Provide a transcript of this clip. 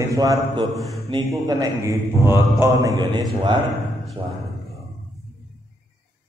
Swarga niku kena nggih boto ning gone swarga.